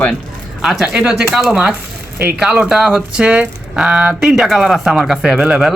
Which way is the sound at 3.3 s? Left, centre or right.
Centre.